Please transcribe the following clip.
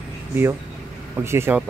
Bio. Mag-shout.